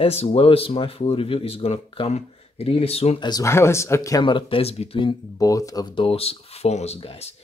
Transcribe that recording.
As well as my full review is gonna come really soon, as well as a camera test between both of those phones, guys.